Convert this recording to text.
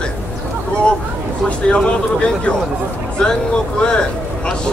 東北、そして山形の元気を全国へ発信。